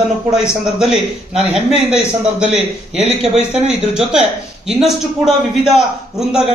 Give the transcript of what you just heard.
ಕೂಡ ಈ ಸಂದರ್ಭದಲ್ಲಿ ನಾನು ಹೆಮ್ಮೆಯಿಂದ ಈ ಸಂದರ್ಭದಲ್ಲಿ ಹೇಳಲಿಕ್ಕೆ ಬಯಸ್ತೇನೆ. ಇದ್ರ ಜೊತೆ ಇನ್ನಷ್ಟು ಕೂಡ ವಿವಿಧ ವೃಂದಗಳ.